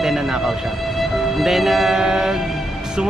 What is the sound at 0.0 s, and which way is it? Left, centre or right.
Music, centre.